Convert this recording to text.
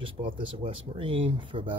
Just bought this at West Marine for about